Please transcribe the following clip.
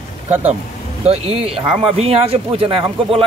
खत्म। तो ये हम अभी यहाँ के पूछ रहे हैं, हमको बोला।